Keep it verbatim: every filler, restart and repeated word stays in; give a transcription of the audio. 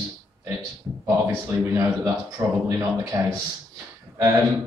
it, but obviously we know that that's probably not the case. Um,